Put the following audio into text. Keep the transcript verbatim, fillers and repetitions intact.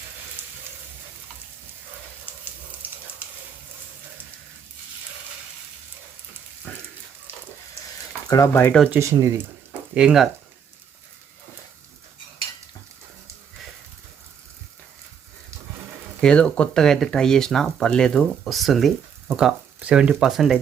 ఇక్కడ బయట వచ్చేసింది ఇది, ఏం కాదు. ఏదో కొత్తగా అయితే ట్రై చేసిన, పర్లేదు వస్తుంది, ఒక సెవెంటీ పర్సెంట్ అయితే.